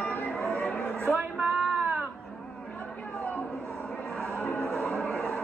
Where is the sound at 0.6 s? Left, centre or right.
Left.